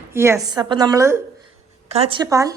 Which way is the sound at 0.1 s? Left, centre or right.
Centre.